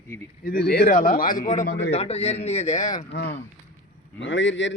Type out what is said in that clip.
ఇది దుగ్గిరాల, మాది కూడా ఇప్పుడు దాంట్లో చేరింది కదా, మంగళగిరి చేరింది.